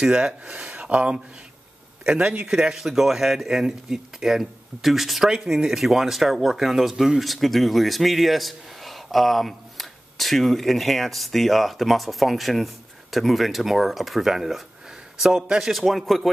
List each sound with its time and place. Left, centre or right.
0.0 s speech: centre
15.7 s speech: centre